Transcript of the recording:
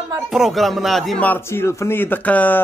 Programme نادي مارتيل الفنيدق.